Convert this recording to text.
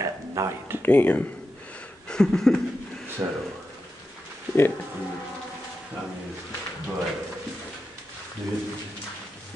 At night. Damn. So. Yeah. I mean, but dude.